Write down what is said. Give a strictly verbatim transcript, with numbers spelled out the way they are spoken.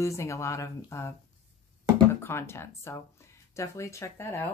Losing a lot of, uh, of content. So definitely check that out.